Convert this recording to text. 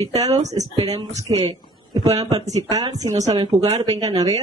Invitados, esperemos que puedan participar. Si no saben jugar, vengan a ver.